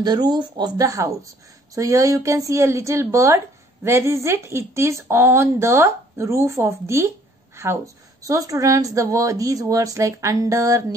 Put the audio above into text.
The roof of the house. So here you can see a little bird. Where is it? It is on the roof of the house. So students, these words like under,